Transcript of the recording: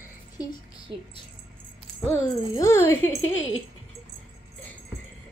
He's cute. Ooh, ooh.